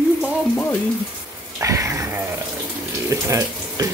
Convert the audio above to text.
Mamay.